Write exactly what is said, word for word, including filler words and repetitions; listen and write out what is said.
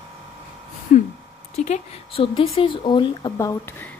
ठीक है, so this is all about.